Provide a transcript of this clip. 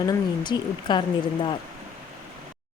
இன்றி உட்கார்ந்திருந்தார்.